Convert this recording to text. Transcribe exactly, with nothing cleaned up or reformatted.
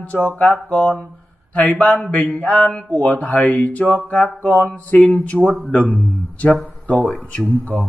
Cho các con. Thầy ban bình an của Thầy cho các con. Xin Chúa đừng chấp tội chúng con.